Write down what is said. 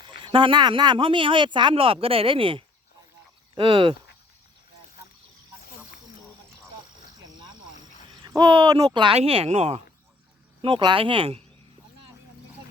น้ำเฮามีเฮาเฮ็ดสามรอบก็ได้เด้นี่ เออ โอ้นกหลายแห่งเนาะ นกหลายแห่ง